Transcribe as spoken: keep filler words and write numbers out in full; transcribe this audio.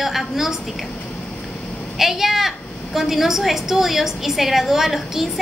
Agnóstica. Ella continuó sus estudios y se graduó a los quince.